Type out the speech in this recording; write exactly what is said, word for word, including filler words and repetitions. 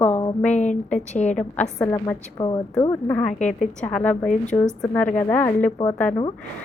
Comment చేయడం అస్సలు మర్చిపోవద్దు. నాకైతే చాలా భయం, చూస్తున్నారు కదా అల్లిపోతాను.